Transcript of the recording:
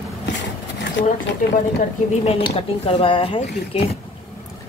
थोड़ा छोटे बड़े करके भी मैंने कटिंग करवाया है क्योंकि।